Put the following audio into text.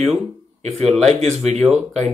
If you like this video, kindly